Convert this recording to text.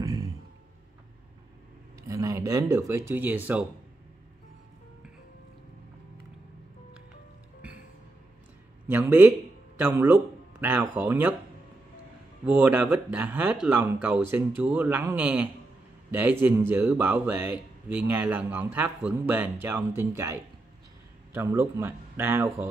Này đến được với Chúa Giêsu. Nhận biết trong lúc đau khổ nhất, vua David đã hết lòng cầu xin Chúa lắng nghe để gìn giữ bảo vệ, vì Ngài là ngọn tháp vững bền cho ông tin cậy. Trong lúc mà đau khổ.